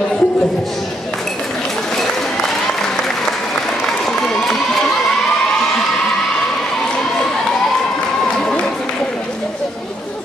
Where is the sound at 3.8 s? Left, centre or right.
Centre.